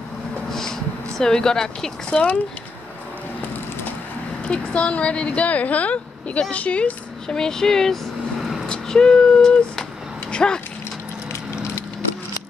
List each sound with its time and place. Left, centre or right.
0.5 s a sound: centre
2.0 s speech: left
4.5 s speech: left
7.2 s speech: centre